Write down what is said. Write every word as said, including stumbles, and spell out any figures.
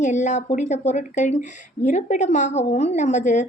எல்லா புனித பொருட்களின் இருப்பிடமாகவும் நமது.